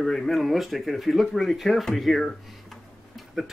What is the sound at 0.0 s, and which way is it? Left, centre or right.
Speech, centre.